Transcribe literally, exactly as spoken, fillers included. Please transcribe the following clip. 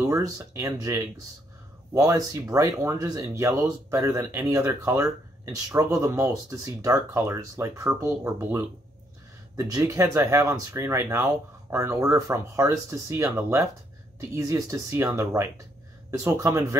Lures and jigs. Walleyes see bright oranges and yellows better than any other color and struggle the most to see dark colors like purple or blue. The jig heads I have on screen right now are in order from hardest to see on the left to easiest to see on the right. This will come in